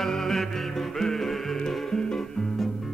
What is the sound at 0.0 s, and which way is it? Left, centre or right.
Music, centre.